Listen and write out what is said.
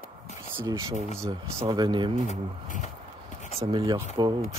Puis si les choses s'enveniment ou s'améliorent pas ou que